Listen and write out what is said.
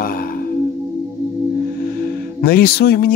Нарисуй мне.